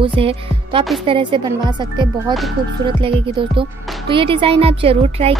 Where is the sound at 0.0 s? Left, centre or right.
Centre.